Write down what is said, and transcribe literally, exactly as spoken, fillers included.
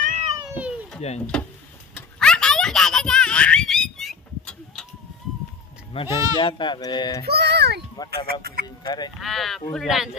મઢે ગયા તા તે મોટા બાપુજી ઘરે. હા, ફૂલડા.